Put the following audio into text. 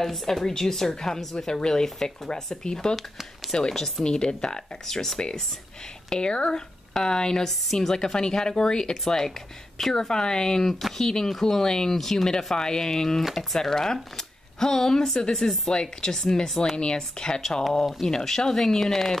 As every juicer comes with a really thick recipe book, so it just needed that extra space. Air, I know seems like a funny category. It's like purifying, heating, cooling, humidifying, etc. Home, so this is like just miscellaneous catch-all, you know, shelving units.